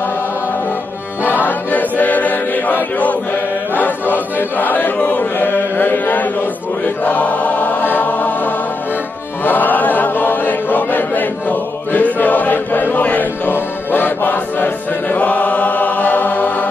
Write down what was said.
Quante sere in riva al fiume, nascosti tra le brume e nell'oscurità. Ma l'amore è come il vento, il fiore in quel momento, poi passa e se ne va.